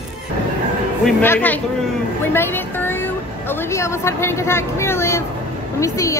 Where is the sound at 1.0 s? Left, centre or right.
Centre.